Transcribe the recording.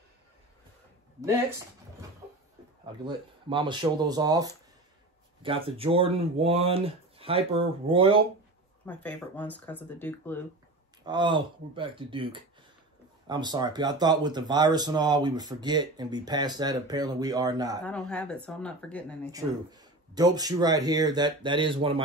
Next, I'll let Mama show those off. Got the Jordan 1 Hyper Royal. My favorite ones because of the Duke Blue. Oh, we're back to Duke. I'm sorry, I thought with the virus and all, we would forget and be past that. Apparently, we are not. I don't have it, so I'm not forgetting anything. True. Dope shoe right here. That is one of my